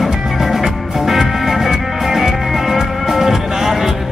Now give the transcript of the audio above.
And I